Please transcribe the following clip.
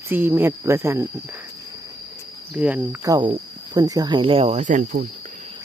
14 เมตรว่าซั่น เดือน 9 เพิ่นสิให้แล้วว่าซั่นพุ้น